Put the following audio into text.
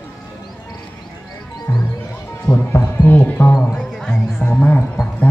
ส่วนปักธูปก็ สามารถปักได้